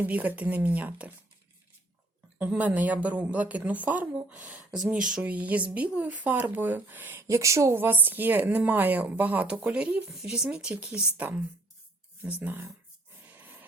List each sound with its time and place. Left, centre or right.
0.0 s speech: right
2.4 s speech: centre
5.0 s speech: centre
5.3 s speech: centre
7.3 s speech: right
7.8 s speech: right
13.2 s a sound: right